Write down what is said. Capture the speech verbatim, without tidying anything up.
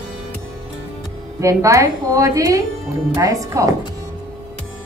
왼발 forward, 오른발 scuff.